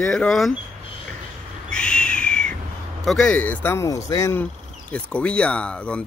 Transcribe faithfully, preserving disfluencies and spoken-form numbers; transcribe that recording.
¿Vieron? Ok, estamos en Escobilla, donde